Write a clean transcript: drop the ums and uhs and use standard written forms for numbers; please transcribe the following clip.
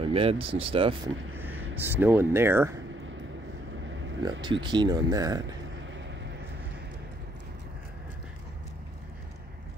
My meds and stuff, and snowing there. I'm not too keen on that.